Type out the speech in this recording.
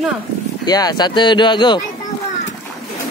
Ya, 1, 2, go.